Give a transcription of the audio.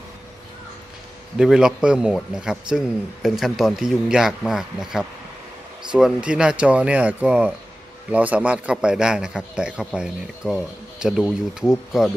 Developer Mode นะครับ ซึ่งเป็นขั้นตอนที่ยุ่งยากมากนะครับ ส่วนที่หน้าจอเนี่ยก็ เราสามารถเข้าไปได้นะครับ แตะเข้าไปเนี่ยก็จะดู YouTube ก็ดู